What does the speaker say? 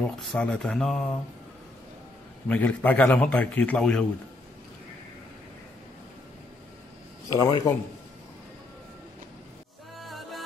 وقت الصلاة هنا كما قال لك طاق على منطقة كي يطلع ويهود. السلام عليكم.